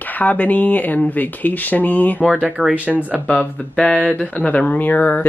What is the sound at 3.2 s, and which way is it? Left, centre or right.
Speech, left.